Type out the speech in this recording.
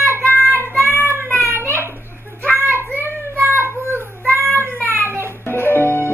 Qardan mənim, tacım da buzdan mənim.